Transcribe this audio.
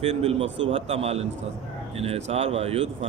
بالمغصوب حتى مع الانحصار ويدفن.